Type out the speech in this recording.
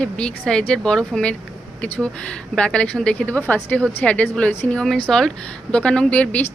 Big সাইজের বড় ফোমের কিছু ব্রা কালেকশন দেখিয়ে দেবো। ফার্স্টে হচ্ছে অ্যাড্রেস বলেছি, নিয়মের সল্ট, দোকান নং 2-20।